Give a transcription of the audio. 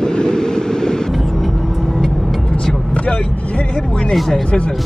좋지, 거기. 야, 해 보이네 이제 슬슬.